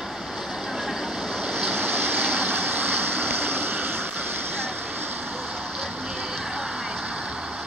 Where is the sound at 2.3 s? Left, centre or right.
Right.